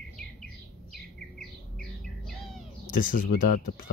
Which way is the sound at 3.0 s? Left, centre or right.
Left.